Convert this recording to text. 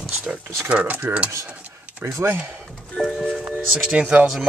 Start this car up here briefly. 16,000